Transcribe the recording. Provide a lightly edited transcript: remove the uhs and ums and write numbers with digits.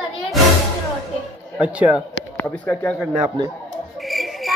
अच्छा, अब इसका क्या करना है आपने?